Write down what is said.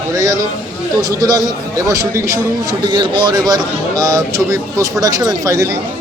করে গেল। তো সুতরাং এবার শুটিং শুরু, শুটিংয়ের পর এবার ছবির post production and finally.